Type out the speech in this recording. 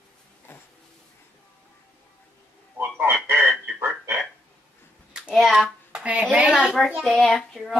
Well, it's only fair. It's your birthday. Yeah. All right, It is my birthday after all.